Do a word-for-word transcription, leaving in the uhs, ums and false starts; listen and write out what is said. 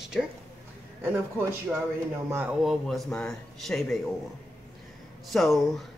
And of course, you already know my oil was my Chebe oil. So.